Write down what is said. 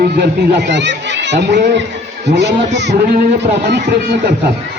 विद्यार्थी जातात, त्यामुळे मुलांना ते पुढे नेण्याचे प्रामाणिक प्रयत्न करतात.